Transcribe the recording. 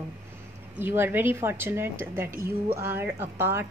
You are very fortunate that you are a part.